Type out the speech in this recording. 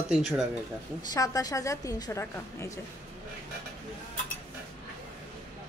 300 টাকা এটা। 27,300 টাকা। এই যে।